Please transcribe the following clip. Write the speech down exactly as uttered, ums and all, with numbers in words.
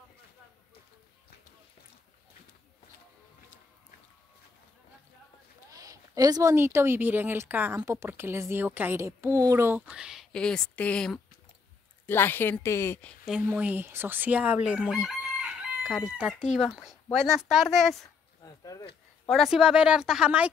Es bonito vivir en el campo porque les digo que aire puro, este, la gente es muy sociable, muy caritativa. Buenas tardes. Buenas tardes. Ahora sí va a haber harta jamaica.